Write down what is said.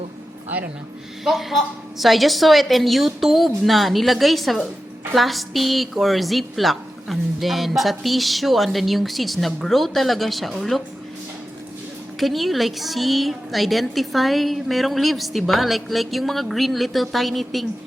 I don't know. So I just saw it in YouTube na nilagay sa plastic or Ziploc and then sa tissue and then yung seeds nag-grow talaga siya. Oh, look. Can you like see, identify merong leaves, 'di ba? Like yung mga green little tiny thing.